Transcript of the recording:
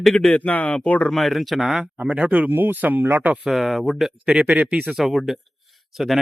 கிட்டு எத்தனா போடுற மாதிரி இருந்துச்சுன்னா, I might have to move some lot of wood, பெரிய பெரிய pieces of wood. So then.